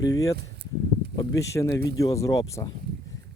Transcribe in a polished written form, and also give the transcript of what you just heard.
Привет! Обіщане відео з рапса.